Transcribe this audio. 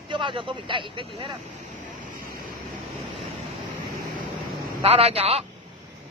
Chưa bao giờ tôi bị chạy cái gì hết á. Sao rồi nhỏ?